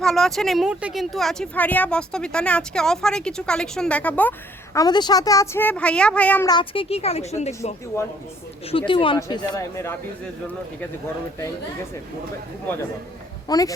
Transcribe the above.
ভালো আছেন। এই মুহূর্তে কিন্তু আছি ফারিয়া বস্ত্রবিতানে। আজকে অফারে কিছু কালেকশন দেখাবো। আমাদের সাথে আছে ভাইয়া। ভাইয়া, আমরা আজকে কি কালেকশন দেখবো? সুতি ওয়ান পিস। সুতি ওয়ান পিস। যারা এমনি রাফ ইউজের জন্য, ঠিক আছে, গরমের টাইম, ঠিক আছে, করবে, খুব মজা পাবে। অনেক।